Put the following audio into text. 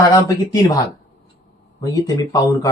भागांपैकी तीन भाग. मग इथे मी पाऊन.